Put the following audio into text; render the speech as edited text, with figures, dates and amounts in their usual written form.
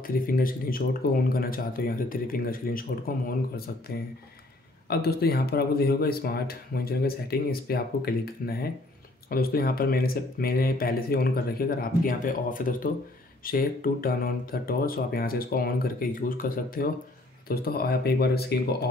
Three finger screenshot को on करना चाहते हो, यहाँ से three finger screenshot को हम ऑन कर सकते हैं। अब दोस्तों यहाँ पर आपको देखोगे स्मार्ट मॉनिटर का सेटिंग, इस पर आपको क्लिक करना है। और दोस्तों यहाँ पर मैंने पहले से ऑन कर रखी है, अगर आपके यहाँ पे ऑफ है दोस्तों shake to turn on the torch, तो आप यहाँ से इसको ऑन करके यूज़ कर सकते हो। दोस्तों आप एक बार स्क्रीन को।